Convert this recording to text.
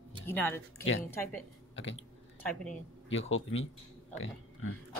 You know how to, can you type it? Okay. Type it in. You help me? Okay.